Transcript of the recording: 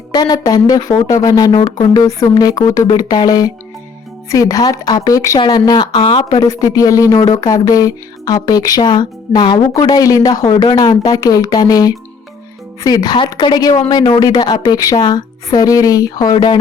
ತನ್ನ ತಂದೆ ಫೋಟೋವನ್ನ ನೋಡ್ಕೊಂಡು ಸುಮ್ಮನೆ ಕೂತು ಬಿಡ್ತಾಳೆ. ಸಿದ್ಧಾರ್ಥ್ ಅಪೇಕ್ಷಾಳನ್ನ ಆ ಪರಿಸ್ಥಿತಿಯಲ್ಲಿ ನೋಡೋಕಾಗ್ದೆ, ಅಪೇಕ್ಷಾ, ನಾವು ಕೂಡ ಇಲ್ಲಿಂದ ಹೊರಡೋಣ ಅಂತ ಕೇಳ್ತಾನೆ. ಸಿದ್ಧಾರ್ಥ್ ಕಡೆಗೆ ಒಮ್ಮೆ ನೋಡಿದ ಅಪೇಕ್ಷಾ, ಸರಿ ರೀ, ಹೊರಡೋಣ.